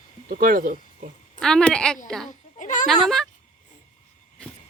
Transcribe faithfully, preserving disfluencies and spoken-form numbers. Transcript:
তো কয়টা তো? আমার একটা না মামা।